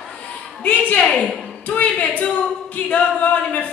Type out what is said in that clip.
DJ, tuimbe tu kidogo.